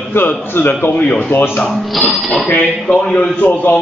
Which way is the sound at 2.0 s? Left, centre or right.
Centre.